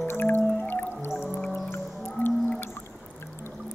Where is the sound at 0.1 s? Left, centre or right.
Left.